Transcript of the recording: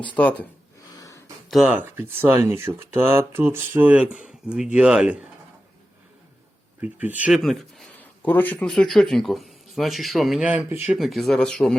Стати. Так, підсальничок. Та тут все як в ідеалі. Під підшипник. Коротше, тут все чотенько. Значить що, міняємо підшипники. Зараз що? Ми